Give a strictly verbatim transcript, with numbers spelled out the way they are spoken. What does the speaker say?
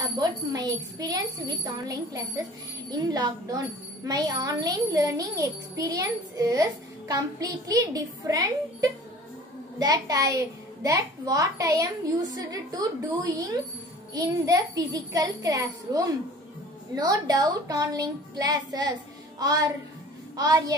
About my experience with online classes in lockdown. My online learning experience is completely different that I that what I am used to doing in the physical classroom. No doubt online classes are are a